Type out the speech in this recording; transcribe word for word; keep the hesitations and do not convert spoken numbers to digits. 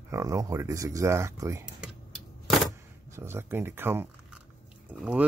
I don't know what it is exactly. So is that going to come?